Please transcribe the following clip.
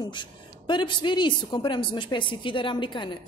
Para perceber isso, comparamos uma espécie de videira americana.